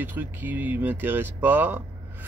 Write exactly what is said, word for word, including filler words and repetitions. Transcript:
Des trucs qui m'intéressent pas.